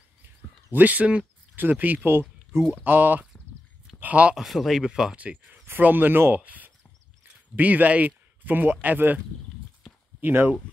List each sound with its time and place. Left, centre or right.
0.7 s speech: right
4.0 s speech: right
4.4 s speech: centre
5.1 s speech: right
10.2 s speech: right